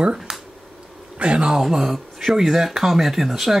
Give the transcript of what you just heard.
And I'll show you that comment in a second.